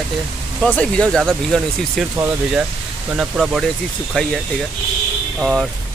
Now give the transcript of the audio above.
ठीक है। थोड़ा सा ही भीजा, ज़्यादा भीगा नहीं, सिर्फ सिर थोड़ा सा भीजा है, वरना पूरा बॉडी ऐसी सूखा ही है, ठीक है। और।